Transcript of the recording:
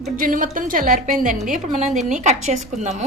ఇప్పుడు జున్ను మొత్తం చల్లారిపోయిందండి. ఇప్పుడు మనం దీన్ని కట్ చేసుకుందాము.